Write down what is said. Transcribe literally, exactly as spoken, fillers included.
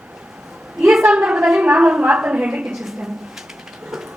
ಈ ಸಂದರ್ಭದಲ್ಲಿ ನಾನೊಂದು ಮಾತನ್ನು ಹೇಳಲಿಕ್ಕೆ ಇಚ್ಛಿಸ್ತೇನೆ.